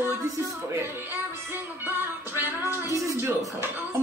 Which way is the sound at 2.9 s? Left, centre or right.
Right.